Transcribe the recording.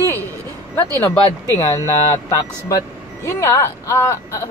Not in a bad thing na tax, but yun nga.